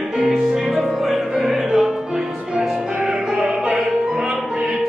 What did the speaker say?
Benissimo.